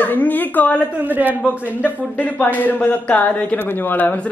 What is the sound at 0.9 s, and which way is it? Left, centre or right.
Speech, right.